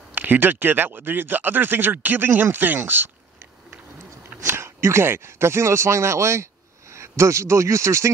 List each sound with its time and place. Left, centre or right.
0.1 s speech: right
4.4 s speech: right